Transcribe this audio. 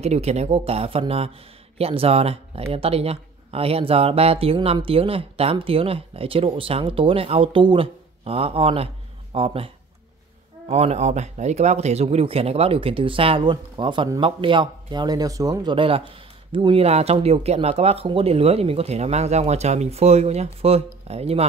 Cái điều khiển này có cả phần hẹn giờ này. Đấy, em tắt đi nhá. Hẹn giờ 3 tiếng, 5 tiếng này, 8 tiếng này. Đấy, chế độ sáng tối này, auto này. Đó, on này, off này. On này, off này. Đấy, các bác có thể dùng cái điều khiển này, các bác điều khiển từ xa luôn. Có phần móc đeo, đeo lên đeo xuống. Rồi đây là ví dụ như là trong điều kiện mà các bác không có điện lưới thì mình có thể là mang ra ngoài trời mình phơi thôi nhá, phơi. Đấy, nhưng mà.